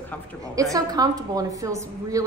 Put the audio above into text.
Comfortable, right? It's so comfortable and it feels really